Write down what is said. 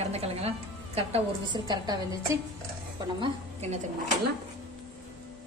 கருணக்கிழங்கெல்லாம் கரெக்டாக ஒரு விசில் கரெக்டாக வெந்துச்சு. இப்போ நம்ம கிண்ணத்துக்கு மாற்றிடலாம்.